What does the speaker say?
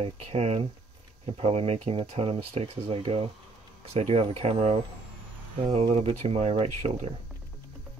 I can, and probably making a ton of mistakes as I go, because I do have a camera a little bit to my right shoulder.